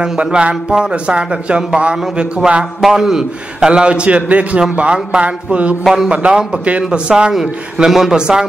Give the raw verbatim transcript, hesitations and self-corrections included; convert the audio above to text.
នឹងមិនបានផង ដោយសារតែខ្ញុំព្រះអង្គនឹងវាខ្វះបុណ្យ។ ឥឡូវជាតិនេះខ្ញុំព្រះអង្គបានធ្វើបុណ្យម្ដង ប្រគេនព្រះសង្ឃ និមន្តព្រះសង្ឃ។